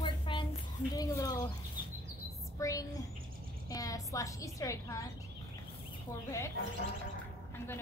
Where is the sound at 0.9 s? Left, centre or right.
Centre.